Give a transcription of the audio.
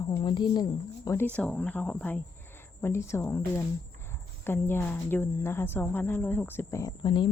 ของวันที่1วันที่2นะคะขออภัย วันที่2เดือน กันยายนนะคะ2568 วันนี้